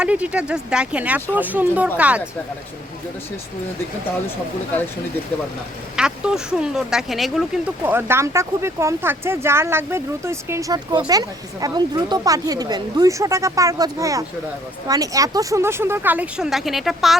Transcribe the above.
কোয়ালিটিটা জাস্ট দেখেন, এত সুন্দর কাজ। একটা কালেকশন, ভিডিওটা শেষ পর্যন্ত দেখবেন, তাহলে সবগুলো কালেকশনই দেখতে পারবেন আপনি। এত সুন্দর দেখেন, এগুলো কিন্তু দামটা খুবই কম থাকছে। যার লাগবে দ্রুত স্ক্রিনশট করবেন এবং দ্রুত পাঠিয়ে দিবেন। 200 টাকা পার গজ ভাইয়া। 200 টাকা গজ। মানে এত সুন্দর সুন্দর কালেকশন দেখেন, এটা পাল।